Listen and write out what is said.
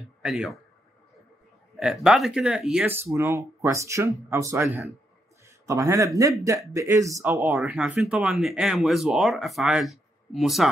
اليوم. بعد كده yes و no question أو سؤال هل. طبعا هنا بنبدا ب is أو are. إحنا عارفين طبعا ان am و is و are أفعال مساعدة.